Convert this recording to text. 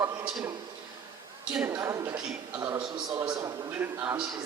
দিয়েছেন কেন, কারণটা কি? আল্লাহ রাসূল সাল্লাল্লাহু আলাইহি ওয়াসাল্লাম বললেন, আমি সে